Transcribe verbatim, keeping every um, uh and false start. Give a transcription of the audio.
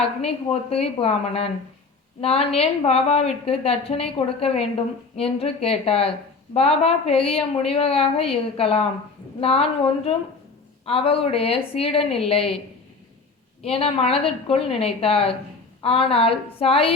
அக்னிஹோத்ரி பிராமணன். நான் ஏன் பாபாவிற்கு தட்சணை கொடுக்க வேண்டும் என்று கேட்டார். பாபா பெரிய முனிவராக இருக்கலாம். நான் ஒன்றும் அவருடைய சீடனில்லை என மனதிற்குள் நினைத்தார். ஆனால் சாயி.